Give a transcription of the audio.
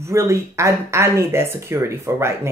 I need that security for right now.